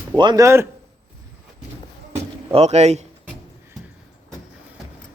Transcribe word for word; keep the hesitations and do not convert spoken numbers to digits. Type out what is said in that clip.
Wonder! Okay.